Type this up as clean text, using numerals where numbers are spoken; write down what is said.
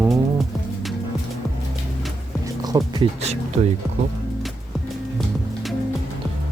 커피집도 있고.